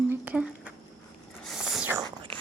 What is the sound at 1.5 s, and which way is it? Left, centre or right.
Whispering, centre.